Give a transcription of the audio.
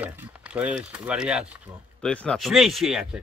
To jest wariactwo. To jest na co? Śmiej się, Jacek.